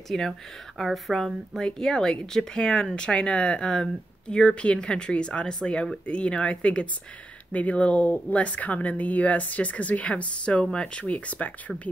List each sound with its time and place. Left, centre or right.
0.1 s speech: centre
1.6 s speech: centre; by 11.7 s left